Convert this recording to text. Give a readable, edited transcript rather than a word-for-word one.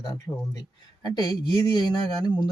దాంట్లో ఉంది. అంటే ఏది అయినా కానీ ముందు.